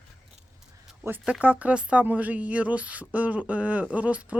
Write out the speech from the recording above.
Ось така краса, ми вже її розпродали.